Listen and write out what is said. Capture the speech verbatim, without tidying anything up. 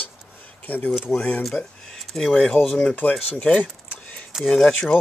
Can't do it with one hand, but anyway, it holds them in place, okay? And that's your whole